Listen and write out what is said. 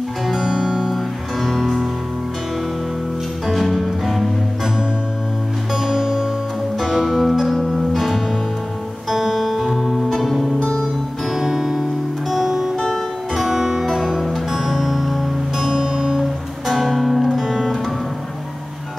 (no speech)